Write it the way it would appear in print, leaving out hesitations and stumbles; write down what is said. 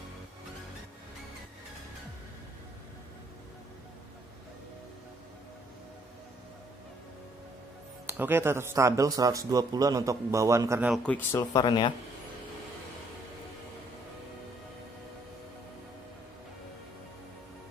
Oke, tetap stabil 120-an untuk bawaan kernel Quicksilver ini ya.